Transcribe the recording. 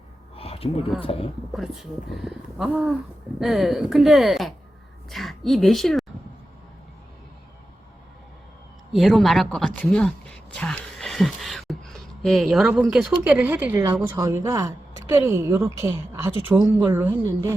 아, 정말 좋다. 그렇지. 아, 예. 근데 자, 이 매실 예로 말할 것 같으면 자, 예, 여러분께 소개를 해드리려고 저희가 특별히 이렇게 아주 좋은 걸로 했는데.